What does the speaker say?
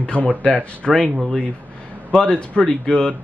Come with that strain relief, but it's pretty good.